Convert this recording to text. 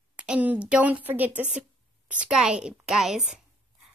And don't forget to subscribe, guys.